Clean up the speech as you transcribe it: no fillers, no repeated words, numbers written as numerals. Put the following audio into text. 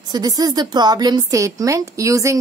So this is the problem statement. Using